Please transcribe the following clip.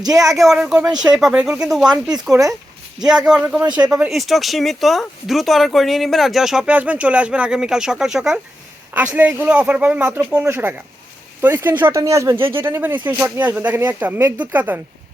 যে আগে অর্ডার করবেন সেই পাবেন। এগুলো কিন্তু ওয়ান পিস করে, যে আগে অর্ডার করবেন সেই পাবেন। স্টক সীমিত, দ্রুত অর্ডার করে নিয়ে নেবেন। আর যারা শপে আসবেন চলে আসবেন আগামীকাল সকাল সকাল, আসলে এইগুলো অফার পাবেন মাত্র 1500 টাকা। তো স্ক্রিনশটটা নিয়ে আসবেন, যে যেটা নেবেন স্ক্রিনশট নিয়ে আসবেন। দেখেন একটা মেঘদূত কাতান।